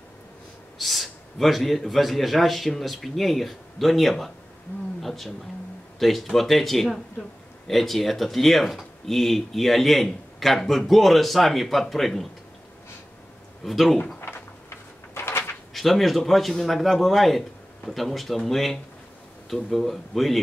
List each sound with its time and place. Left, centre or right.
0.7 s speech: centre
13.7 s speech: centre
14.2 s a sound: left
15.7 s speech: centre